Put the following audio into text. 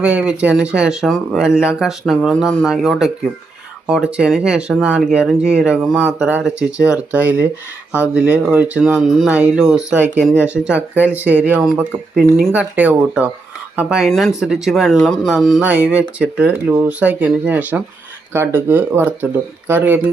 വേവിച്ചതിന് ശേഷം എല്ലാ കഷ്ണങ്ങളും നന്നായി ഉടയ്ക്കും. ഉടച്ചതിന് ശേഷം നാളികേരം ജീരകം മാത്രം അരച്ച് ചേർത്ത് അതിൽ ഒഴിച്ച് നന്നായി ലൂസാക്കിയതിന് ശേഷം ചക്ക എലിശ്ശേരി ആകുമ്പോൾ പിന്നെയും കട്ടയാവും കേട്ടോ. അപ്പോൾ അതിനനുസരിച്ച് വെള്ളം നന്നായി വെച്ചിട്ട് ലൂസാക്കിയതിന് ശേഷം കടുക് വറുത്തിടും. കറിവേപ്പിന്റെ.